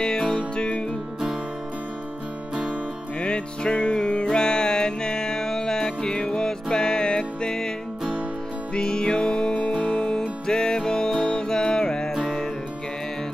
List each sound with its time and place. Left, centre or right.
0.6 s music: left
3.2 s music: left
8.7 s music: left